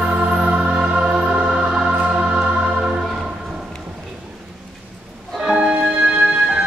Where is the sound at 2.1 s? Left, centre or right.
Right.